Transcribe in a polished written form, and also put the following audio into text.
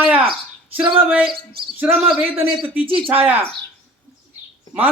माया, श्रम वेदनेत तिची छाया.